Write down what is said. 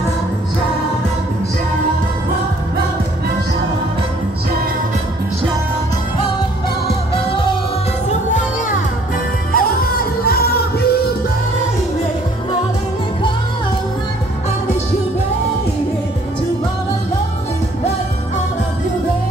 Semuanya. I love you, baby. I need you, baby. To all the lonely night. I love you, baby.